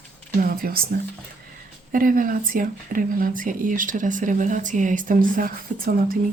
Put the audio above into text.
Na wiosnę. Rewelacja, rewelacja i jeszcze raz rewelacja. Ja jestem zachwycona tymi.